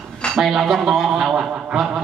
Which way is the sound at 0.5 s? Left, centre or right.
Centre.